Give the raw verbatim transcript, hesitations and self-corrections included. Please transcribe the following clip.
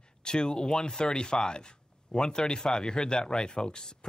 to one thirty-five. one thirty-five. You heard that right, folks.